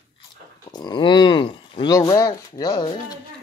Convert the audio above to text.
There's no ranch? Yeah.